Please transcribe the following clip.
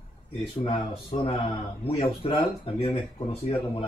Es una zona muy austral, también es conocida como la